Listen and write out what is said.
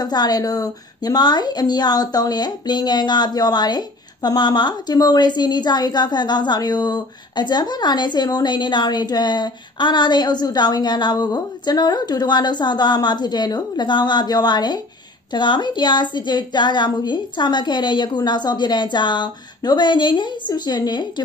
ချတယ်လို့ မြန်မာအမည်အောင်သုံးလျက် ဘလင်ကန်ကပြောပါတယ်။ ဗမာမှာ ဒီမိုကရေစီနည်းကျရွေးကောက်ခံခေါင်းဆောင်တွေကို အကြမ်းဖက်တာနဲ့ ချိန်မုံနှိမ်နေတာတွေအတွက် အာဏာသိမ်းအုပ်စုတာဝန်ခံလာဖို့ကို ကျွန်တော်တို့အတူတကွလှုပ်ဆောင်သွားမှာဖြစ်တယ်လို့ ၎င်းကပြောပါတယ်။ တကားမိတရားစစ်ကြေကြားကြမှုဖြင့် ချမှတ်ခဲ့တဲ့ ယခုနောက်ဆုံးပြစ်ဒဏ်ကြောင့် နိုဘယ်ငြိမ်းချမ်းဆုရှင်နှင့်ဒီ